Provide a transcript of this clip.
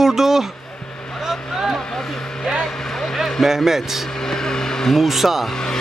Vurdu. Mehmet. Musa.